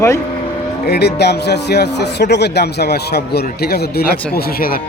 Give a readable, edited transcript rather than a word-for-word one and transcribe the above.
ভাই? এটির দাম চাচ্ছি হচ্ছে ছোট করে দাম চাবার সব গরু, ঠিক আছে, 2,25,000।